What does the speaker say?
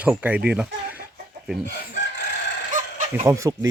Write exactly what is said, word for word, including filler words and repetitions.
เล้าไก่ดีเนาะ เป็น มีความสุขดี